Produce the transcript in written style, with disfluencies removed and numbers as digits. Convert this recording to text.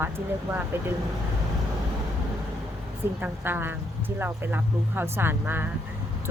ที่เรียกว่าไปดึง สิ่งต่างๆ ที่เราไปรับรู้ข่าวสารมา